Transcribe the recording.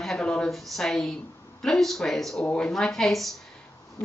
Have a lot of, say, blue squares, or in my case,